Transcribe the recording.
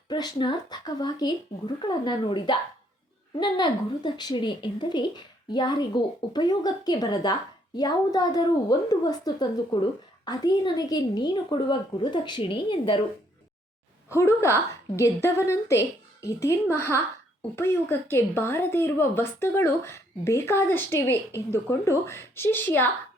ಪ್ರಶ್ನಾರ್ಥಕವಾಗಿ ಗುರುಗಳನ್ನು ನೋಡಿದ. ನನ್ನ ಗುರುದಕ್ಷಿಣೆ ಎಂದರೆ ಯಾರಿಗೂ ಉಪಯೋಗಕ್ಕೆ ಬರದ ಯಾವುದಾದರೂ ಒಂದು ವಸ್ತು ತಂದುಕೊಡು, ಅದೇ ನನಗೆ ನೀನು ಕೊಡುವ ಗುರುದಕ್ಷಿಣೆ ಎಂದರು. ಹುಡುಗ ಗೆದ್ದವನಂತೆ, ಇದೇನ್ ಮಹಾ, ಉಪಯೋಗಕ್ಕೆ ಬಾರದೇ ಇರುವ ವಸ್ತುಗಳು ಬೇಕಾದಷ್ಟಿವೆ ಎಂದುಕೊಂಡು ಶಿಷ್ಯ.